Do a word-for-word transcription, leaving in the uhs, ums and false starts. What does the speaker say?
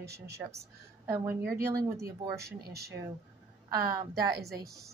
Relationships. And when you're dealing with the abortion issue, um, that is a